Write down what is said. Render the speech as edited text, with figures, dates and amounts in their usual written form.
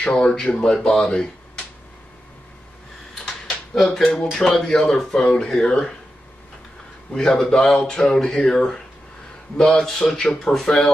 Charge in my body. Okay, we'll try the other phone here. We have a dial tone here. Not such a profound